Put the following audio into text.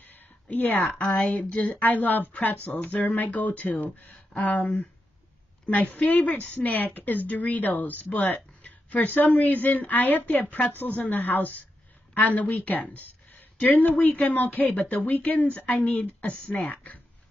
Yeah, I love pretzels. They're my go-to. My favorite snack is Doritos, but for some reason I have to have pretzels in the house on the weekends. During the week I'm okay, but the weekends I need a snack.